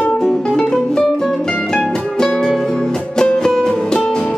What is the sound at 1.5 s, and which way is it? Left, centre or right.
Music, left.